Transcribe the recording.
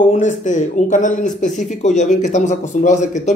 Un canal en específico. Ya ven que estamos acostumbrados a que